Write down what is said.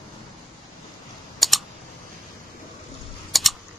(no speech)